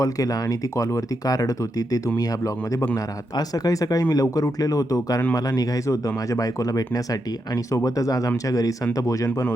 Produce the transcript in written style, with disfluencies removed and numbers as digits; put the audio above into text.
Call केला आणि ती कॉलवरती का रडत होती ते तुम्ही ह्या ब्लॉगमध्ये बघणार आहात. आज सकाळी सकाळी मी लवकर उठलेलो होतो, कारण मला निघायचं होतं माझ्या बायकोला भेटण्यासाठी आणि सोबतच आज आमच्या घरी संत भोजन पण होतं.